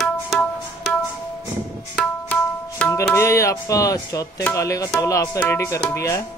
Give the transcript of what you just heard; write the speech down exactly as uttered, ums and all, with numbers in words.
शंकर भैया, ये आपका चौथे काले का तबला आपका रेडी कर दिया है।